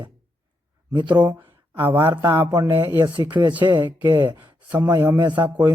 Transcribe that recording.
મિત્રો, આ વાર્તા આપણને એ શીખવે છે કે સમય હંમેશા કોઈ